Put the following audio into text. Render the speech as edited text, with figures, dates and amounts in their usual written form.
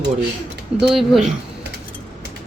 ভরি। 2 ভরি।